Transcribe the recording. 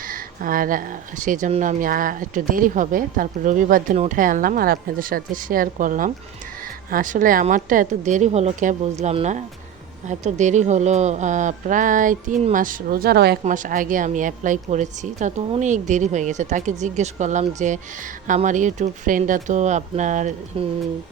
আর সেই জন্য আমি একটু দেরি হবে। তারপর রবিবার দিন উঠায় আনলাম আর আপনাদের সাথে শেয়ার করলাম। আসলে আমারটা এত দেরি হলো কে বুঝলাম না, এত দেরি হলো। প্রায় 3 মাস, রোজারও 1 মাস আগে আমি অ্যাপ্লাই করেছি, তা তো অনেক দেরি হয়ে গেছে। তাকে জিজ্ঞেস করলাম যে আমার ইউটিউব ফ্রেন্ডরা তো আপনার